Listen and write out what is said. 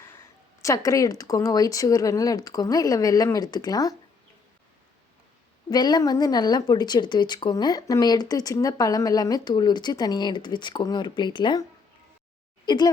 சர்க்கரை எடுத்துக்கோங்க. White sugar வேணாலும் எடுத்துக்கோங்க, இல்லை வெல்லம் எடுத்துக்கலாம். வெல்லம் வந்து நல்லா பொடிச்சு எடுத்து வச்சுக்கோங்க. நம்ம எடுத்து வச்சுருந்த பழம் எல்லாமே தோல் உரித்து தனியாக எடுத்து வச்சுக்கோங்க ஒரு பிளேட்டில். இதில்.